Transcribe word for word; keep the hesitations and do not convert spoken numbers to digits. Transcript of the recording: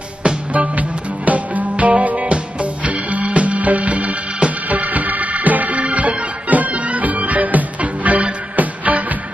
(no speech)